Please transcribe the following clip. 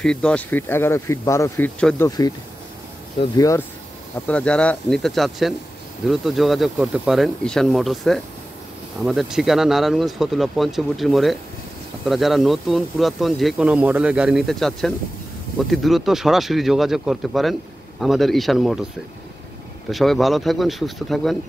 Fit, 10 fit, 11 fit, 12 fit, 14 fit. তো viewers, আপনারা যারা নিতে চাচ্ছেন দ্রুত যোগাযোগ করতে পারেন ঈশান মোটরসে। আমাদের ঠিকানা নারায়ণগঞ্জ ফতুল্লা পঞ্চবটির মোড়ে। আপনারা যারা নতুন পুরাতন যে কোনো মডেলের গাড়ি নিতে চাচ্ছেন অতি দ্রুত সরাসরি যোগাযোগ করতে পারেন আমাদের ঈশান মোটরসে। তো সবাই ভালো থাকবেন, সুস্থ থাকবেন।